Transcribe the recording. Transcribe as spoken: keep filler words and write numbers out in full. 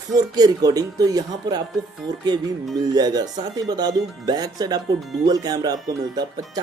Four के recording, तो यहाँ पर आपको फोर के भी मिल जाएगा। साथ ही बता दूं बैक साइड आपको डुअल कैमरा आपको मिलता है, पचास।